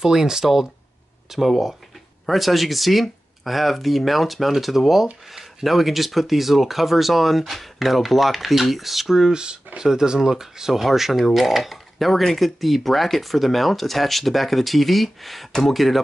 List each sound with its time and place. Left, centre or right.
0.0 s speech: centre
9.3 s speech: right; by 16.0 s centre